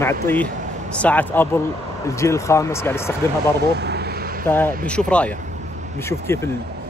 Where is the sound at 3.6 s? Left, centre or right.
Right.